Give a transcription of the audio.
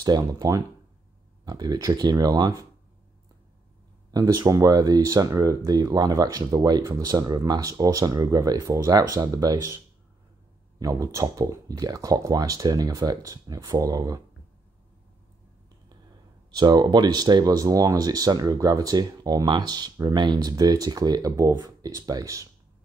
Stay on the point. Might be a bit tricky in real life. And this one where the center of the line of action of the weight from the center of mass or center of gravity falls outside the base, would topple. You'd get a clockwise turning effect and it'd fall over. So a body is stable as long as its center of gravity or mass remains vertically above its base.